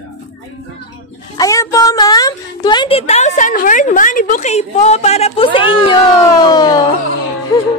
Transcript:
Ayan po, ma'am. 20,000 worth money bouquet po para po sa inyo.